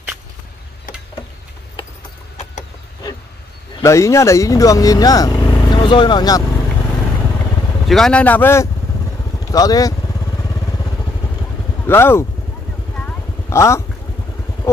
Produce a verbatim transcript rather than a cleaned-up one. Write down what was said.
Để ý nhá, để ý đường nhìn nhá. Xem nó rơi nào nhặt. Chị gái này đạp đi. Sợ gì? Đâu? Hả?